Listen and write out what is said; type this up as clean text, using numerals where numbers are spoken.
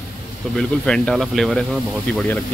तो बिल्कुल फैंटा वाला फ्लेवर है इसमें, बहुत ही बढ़िया लगती है।